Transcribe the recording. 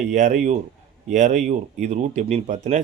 எறையூர் இது ரூட் எப்படின்னு பார்த்தீங்கன்னா,